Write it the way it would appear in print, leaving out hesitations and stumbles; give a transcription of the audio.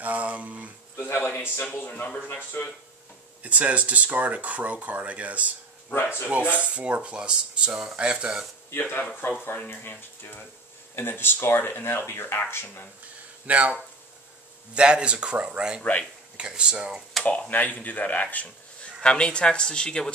Does it have like any symbols or numbers next to it? It says discard a crow card, I guess. Right. So well, 4+. So I have to. You have to have a crow card in your hand to do it, and then discard it, and that'll be your action then. Now, that is a crow, right? Right. Okay, so. Oh, now you can do that action. How many attacks does she get with